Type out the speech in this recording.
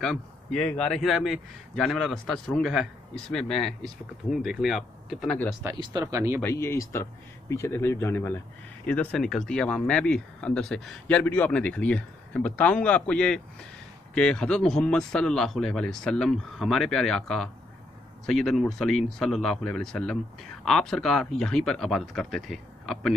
कम ये गार हिरा में जाने वाला रास्ता सुरंग है, इसमें मैं इस वक्त हूँ। देख लें आप कितना का रास्ता है, इस तरफ का नहीं है भाई, ये इस तरफ पीछे देख लें जो जाने वाला है, इधर से निकलती है वहाँ। मैं भी अंदर से यार वीडियो आपने देख ली है, बताऊँगा आपको ये कि हज़रत मोहम्मद सल्लल्लाहु अलैहि वसल्लम हमारे प्यारे आका सय्यिदुल मुरसलीन सल्लल्लाहु अलैहि वसल्लम आप सरकार यहीं पर इबादत करते थे अपनी।